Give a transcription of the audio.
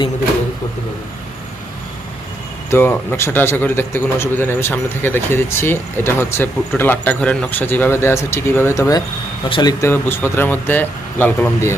মধ্যে যোগাযোগ করতে পারবেন। তো নকশাটা আশা করি দেখতে কোনো অসুবিধা নেই, আমি সামনে থেকে দেখিয়ে দিচ্ছি। এটা হচ্ছে টোটাল 8টা ঘরের নকশা, যেভাবে দেওয়া আছে ঠিক এইভাবে, তবে নকশা লিখতে হবে বুঝপত্রের মধ্যে লাল কলম দিয়ে।